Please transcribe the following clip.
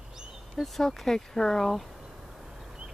It's okay, Curl.